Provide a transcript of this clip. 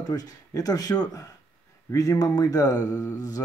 То есть это все, видимо, мы, да, за.